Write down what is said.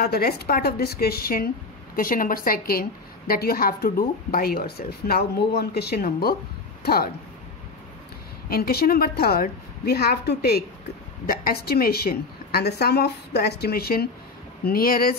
Now the rest part of this question, question number second, that you have to do by yourself. Now move on question number third. In question number third, we have to take the estimation and the sum of the estimation nearest.